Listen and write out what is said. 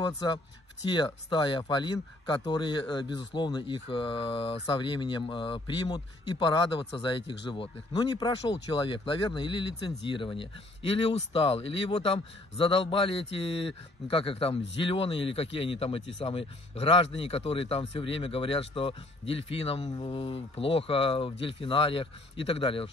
В те стаи афалин, которые, безусловно, их со временем примут, и порадоваться за этих животных. Но не прошел человек, наверное, или лицензирование, или устал, или его там задолбали эти, как их там, зеленые, или какие они там, эти самые граждане, которые там все время говорят, что дельфинам плохо в дельфинариях и так далее.